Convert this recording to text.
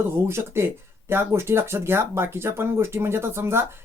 होऊ शकते, त्या गोष्टी लक्षात घ्या. बाकीच्या पण गोष्टी म्हणजे आता समजा.